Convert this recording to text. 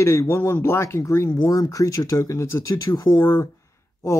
A 1/1 black and green worm creature token. It's a 2/2 horror. Well,